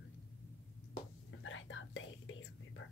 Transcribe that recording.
But I thought they these would be perfect.